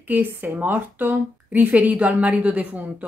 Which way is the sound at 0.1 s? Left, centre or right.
Right.